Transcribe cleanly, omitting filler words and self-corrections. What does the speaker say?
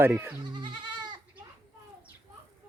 तारीख.